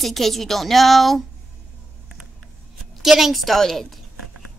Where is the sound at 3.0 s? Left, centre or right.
Centre.